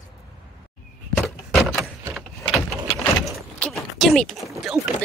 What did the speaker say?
Give me the open.